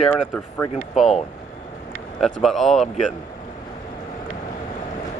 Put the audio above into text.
Staring at their friggin' phone. That's about all I'm getting.